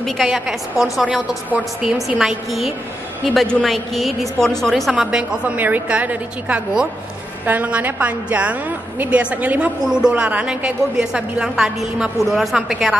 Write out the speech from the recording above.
Lebih kayak sponsornya untuk sports team si Nike. Ini baju Nike disponsorin sama Bank of America dari Chicago. Dan lengannya panjang. Ini biasanya 50 dolaran, yang kayak gue biasa bilang tadi 50 dolar sampai kayak.